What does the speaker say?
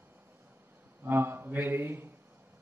Very.